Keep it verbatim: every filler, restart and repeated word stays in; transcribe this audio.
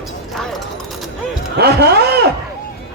ఆహా!